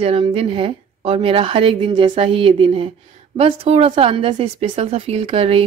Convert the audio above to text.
जन्मदिन है और मेरा हर एक दिन जैसा ही ये दिन है। बस थोड़ा सा अंदर से स्पेशल सा फील कर रही।